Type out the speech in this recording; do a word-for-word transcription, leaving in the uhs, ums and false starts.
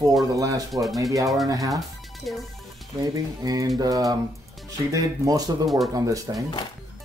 For the last, what, maybe hour and a half? Two. Maybe. And um, she did most of the work on this thing.